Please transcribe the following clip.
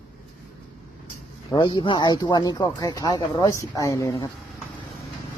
125i ทุกวันนี้ก็คล้ายๆกับ 110i เลยนะครับ